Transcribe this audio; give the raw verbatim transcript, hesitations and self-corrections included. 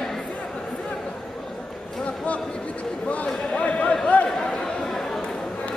Caracol, acredita que vai. Vai, vai, vai.